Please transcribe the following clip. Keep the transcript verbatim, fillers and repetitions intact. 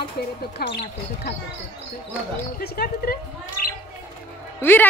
फेरे तो खाऊन तो खात कशी खातात रे? विरा.